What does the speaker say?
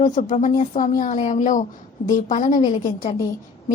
సుబ్రహ్మణ్య స్వామి ఆలయంలో దీపాలను వెలిగించండి.